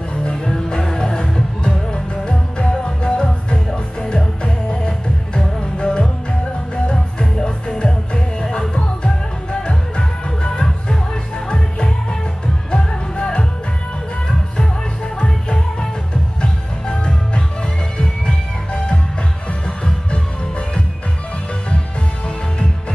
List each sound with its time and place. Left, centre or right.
0.1 s music: left
0.5 s music: centre
5.8 s music: left
12.7 s music: left
16.9 s music: left